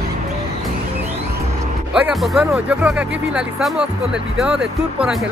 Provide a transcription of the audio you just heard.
Oigan, pues bueno, yo creo que aquí finalizamos con el video de Tour por Ángel.